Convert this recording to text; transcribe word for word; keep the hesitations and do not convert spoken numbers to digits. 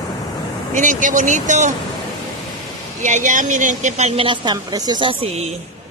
Miren qué bonito. Y allá miren qué palmeras tan preciosas y...